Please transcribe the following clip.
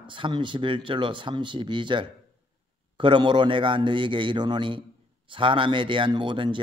31절로 32절. 그러므로 내가 너희에게 이르노니 사람에 대한 모든